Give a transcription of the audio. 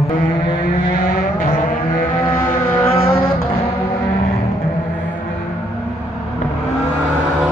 (no speech)